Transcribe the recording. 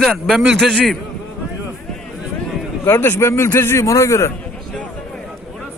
Ben mülteciyim. Kardeş, ben mülteciyim ona göre.